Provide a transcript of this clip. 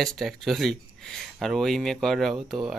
Actually और वही मैं कर रहा हूँ। तो।